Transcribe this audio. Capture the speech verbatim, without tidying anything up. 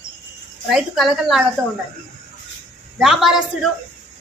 రైతు కలకలలాడుతూ ఉండాలి. వ్యాపారస్తుడు.